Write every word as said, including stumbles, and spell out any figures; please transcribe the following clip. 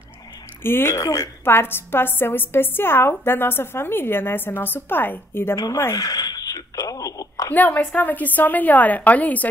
E é, com mas... participação especial da nossa família, né? Esse é nosso pai e da mamãe. Você tá louco. Não, mas calma que só melhora. Olha isso.